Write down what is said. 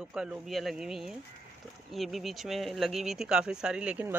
का लोबिया लगी हुई है, तो ये भी बीच में लगी हुई थी काफ़ी सारी, लेकिन।